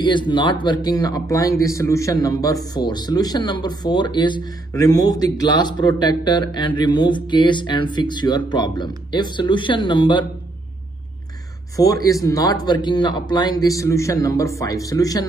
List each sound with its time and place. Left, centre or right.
0.0 s speech: centre
11.7 s speech: centre